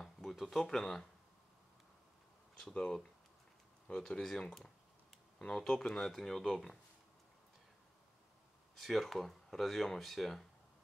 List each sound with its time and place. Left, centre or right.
0.0 s a sound: centre
2.7 s speech: centre
4.2 s speech: centre
8.7 s speech: centre